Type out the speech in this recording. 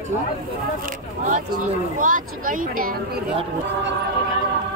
Watch ಗಂಟೆ.